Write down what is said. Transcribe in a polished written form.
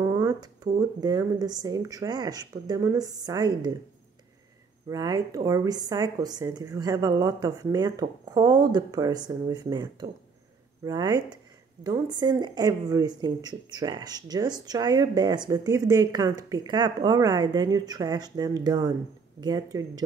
Not put them in the same trash. Put them on the side, right? Or recycle center. If you have a lot of metal, call the person with metal, right? Don't send everything to trash. Just try your best. But if they can't pick up, all right, then you trash them, done. Get your job.